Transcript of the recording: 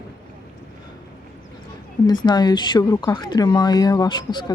Не знаю, що в руках тримає, важко сказати.